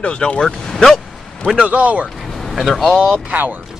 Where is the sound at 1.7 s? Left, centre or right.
Right.